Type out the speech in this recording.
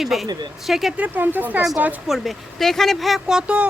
সেক্ষেত্রে 50 টাকা গজ পড়বে। তো এখানে ভাইয়া কত